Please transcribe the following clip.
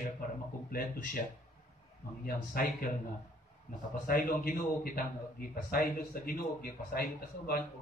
Para makumpleto siya ang iyang cycle nga nakapasaylo ang Ginoo, kita nga gipasaylo sa Ginoo, gipasaylo ta sa uban.